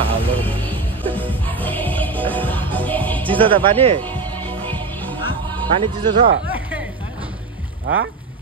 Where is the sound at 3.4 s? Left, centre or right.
Centre.